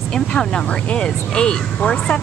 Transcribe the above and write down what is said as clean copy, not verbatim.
Impound number is